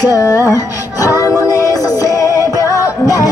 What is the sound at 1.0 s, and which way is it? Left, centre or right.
Music, left.